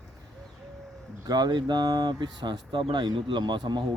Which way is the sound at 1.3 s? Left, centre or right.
Right.